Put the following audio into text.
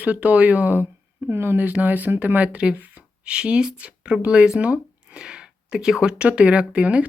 Висотою, ну, не знаю, сантиметрів 6 приблизно. Таких ось 4 активних.